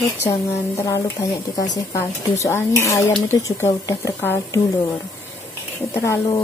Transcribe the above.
Jangan terlalu banyak dikasih kaldu, soalnya ayam itu juga udah berkaldu lur. Terlalu